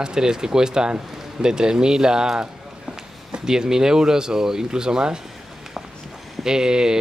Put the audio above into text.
Másteres que cuestan de 3.000 a 10.000 euros o incluso más.